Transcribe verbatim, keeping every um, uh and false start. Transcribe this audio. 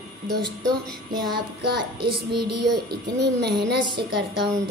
दोस्तों, मैं आपका इस वीडियो इतनी मेहनत से करता हूँ।